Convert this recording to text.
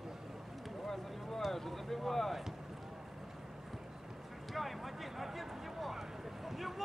Давай, забивай уже, забивай. Встречаем, один, один в него. В него!